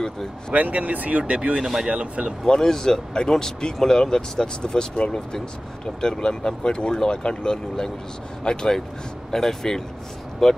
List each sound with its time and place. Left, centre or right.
0.5 s speech: right
2.4 s speech: centre